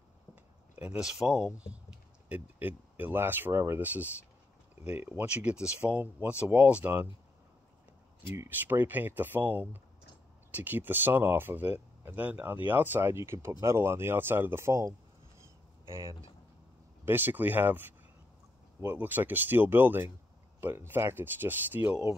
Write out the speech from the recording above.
And this foam, it lasts forever. Once you get this foam, once the wall's done, you spray paint the foam to keep the sun off of it. And then on the outside, you can put metal on the outside of the foam and basically have what looks like a steel building, but in fact, it's just steel over.